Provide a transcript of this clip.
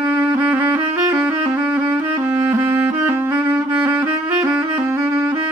(no speech)